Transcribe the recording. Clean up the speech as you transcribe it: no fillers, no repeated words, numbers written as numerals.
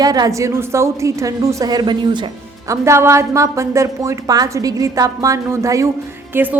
રાજ્યનું સૌથી ઠંડુ શહેર બન્યું છે. અમદાવાદમાં 15.5 ડિગ્રી તાપમાન નોંધાયું. કેશોદ.